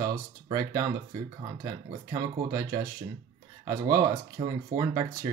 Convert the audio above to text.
Cells to break down the food content with chemical digestion, as well as killing foreign bacteria.